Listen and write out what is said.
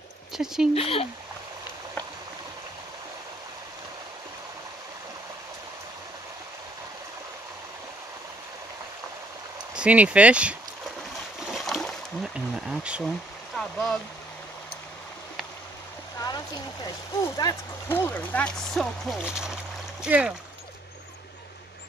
Cha-ching. See any fish? What in the actual? A bug. No, I don't see any fish. Ooh, that's cooler. That's so cold. Ew.